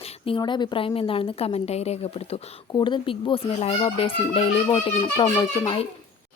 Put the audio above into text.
നിങ്ങളുടെ അഭിപ്രായം എന്താണെന്ന് കമൻറ്റായി രേഖപ്പെടുത്തൂ. കൂടുതൽ ബിഗ് ബോസിന്റെ ലൈവ് അപ്ഡേറ്റ്സും ഡെയിലി വോട്ടിങ്ങിനും പ്രൊമോയ്ക്കുമായി.